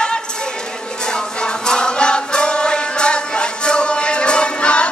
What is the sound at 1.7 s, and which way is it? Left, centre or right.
Chant, left.